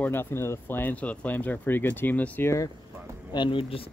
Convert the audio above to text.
4-0 to the Flames, so the Flames are a pretty good team this year. And we just